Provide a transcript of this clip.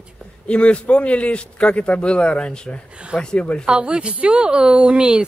И мы вспомнили, как это было раньше. Спасибо большое. А вы все умеете?